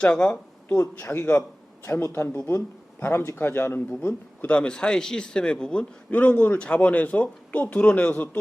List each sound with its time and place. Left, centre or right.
0.0 s speech: centre
0.8 s speech: left
4.5 s a man's voice: centre